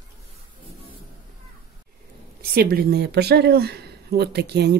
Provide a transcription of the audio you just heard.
Все блины я пожарила. Вот такие они.